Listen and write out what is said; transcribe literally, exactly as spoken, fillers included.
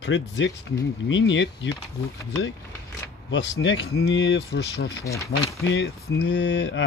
Was.